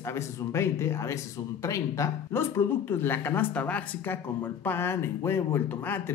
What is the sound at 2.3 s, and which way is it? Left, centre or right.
Speech, left.